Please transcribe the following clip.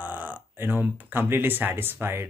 Completely satisfied.